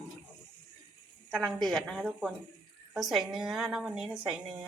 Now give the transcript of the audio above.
กำลังเดือดนะคะทุกคน เราใส่เนื้อนะวันนี้เราใส่เนื้อ